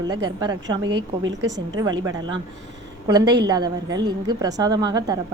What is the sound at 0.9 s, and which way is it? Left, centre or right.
Speech, right.